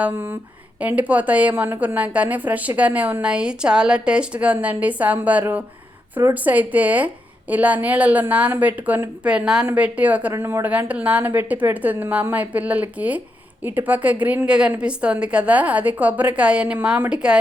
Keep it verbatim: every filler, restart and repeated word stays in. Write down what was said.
ఎండిపోతాయేమో అనుకున్నాం, కానీ ఫ్రెష్గానే ఉన్నాయి. చాలా టేస్ట్గా ఉందండి సాంబారు. ఫ్రూట్స్ అయితే ఇలా నీళ్ళల్లో నానబెట్టుకొని నానబెట్టి ఒక రెండు మూడు గంటలు నానబెట్టి పెడుతుంది మా అమ్మాయి పిల్లలకి. ఇటుపక్క గ్రీన్గా కనిపిస్తోంది కదా, అది కొబ్బరికాయని మామిడికాయ.